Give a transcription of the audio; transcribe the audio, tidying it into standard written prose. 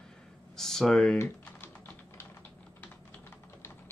So.